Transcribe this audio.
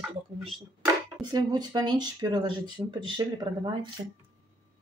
Конечно. Если вы будете поменьше пюре ложить, ну, подешевле продавайте.